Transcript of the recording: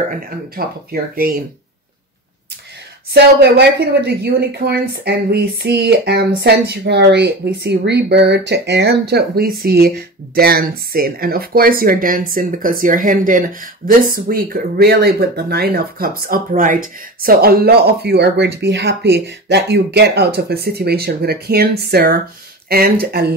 And on top of your game. So we're working with the unicorns, and we see sanctuary, we see rebirth, and we see dancing. And of course you're dancing because you're ending this week really with the Nine of Cups upright. So a lot of you are going to be happy that you get out of a situation with a Cancer and a